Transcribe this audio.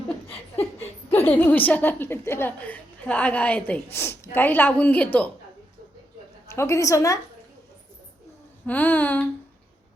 कडेने उशा लागले त्याला राग आहे ते काही लागून घेतो, हो की नाही सोना? हां.